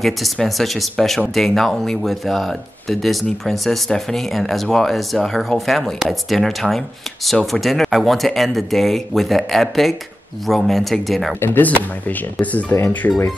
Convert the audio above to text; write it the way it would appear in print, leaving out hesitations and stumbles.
Get to spend such a special day, not only with the Disney princess Stephanie, and as well as her whole family. It's dinner time. So for dinner, I want to end the day with an epic romantic dinner. And this is my vision. This is the entryway.